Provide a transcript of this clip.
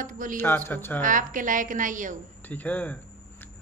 मत बोलिए उसको। अच्छा। आपके लायक नहीं है वो। ठीक है।